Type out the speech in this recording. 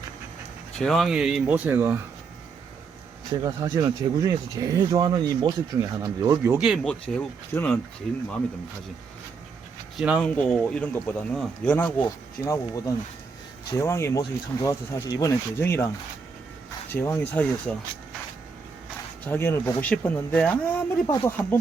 제왕의 이 모색은 제가 사실은 제구 중에서 제일 좋아하는 이 모색 중에 하나입니다. 요게 뭐 저는 제일 마음에 듭니다. 사실 진한 거 이런 것보다는 연하고 진하고보다는 제왕의 모색이 참 좋아서 사실 이번에 대정이랑 제왕이 사이에서 자기를 보고 싶었는데 아무리 봐도 한 번.